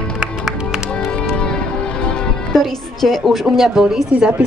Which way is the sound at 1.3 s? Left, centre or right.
Centre.